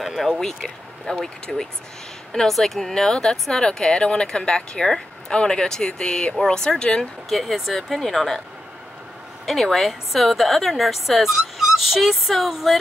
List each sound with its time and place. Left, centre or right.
0.0 s a woman's voice: centre
7.2 s a woman's voice: centre
9.5 s a woman's voice: centre